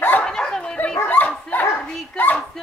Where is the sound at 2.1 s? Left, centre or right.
Left.